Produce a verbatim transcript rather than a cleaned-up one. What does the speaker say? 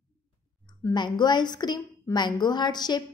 Mango ice cream, mango heart shape.